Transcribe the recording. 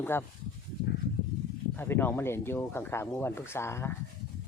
ครับ พาพี่น้องมาเล่นอยู่ข้างๆหมู่บ้านปรึกษา